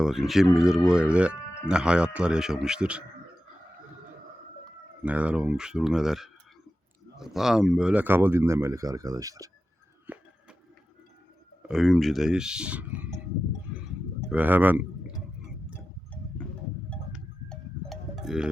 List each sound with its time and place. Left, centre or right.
0.0 s speech: centre
5.0 s speech: centre
10.1 s a sound: centre
11.7 s speech: centre
14.3 s speech: centre
16.9 s livestock: centre